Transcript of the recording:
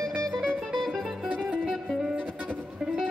(no speech)